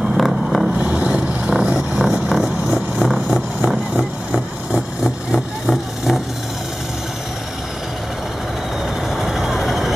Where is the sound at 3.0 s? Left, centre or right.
Centre.